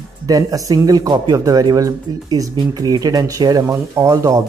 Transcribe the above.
Then a single copy of the variable is being created and shared among all the objects.